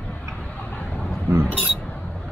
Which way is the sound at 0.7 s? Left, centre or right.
Left.